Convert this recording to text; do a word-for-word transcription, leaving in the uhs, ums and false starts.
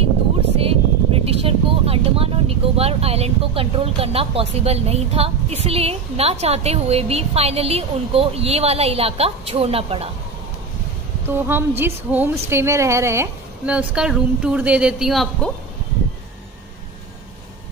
दूर से ब्रिटिशर को अंडमान और निकोबार आइलैंड को कंट्रोल करना पॉसिबल नहीं था, इसलिए ना चाहते हुए भी फाइनली उनको ये वाला इलाका छोड़ना पड़ा। तो हम जिस होम स्टे में रह रहे हैं, मैं उसका रूम टूर दे देती हूँ आपको।